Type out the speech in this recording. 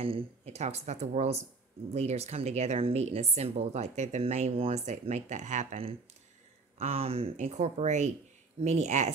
It talks about the world's leaders come together and meet and assemble. Like they're the main ones that make that happen. Incorporate many.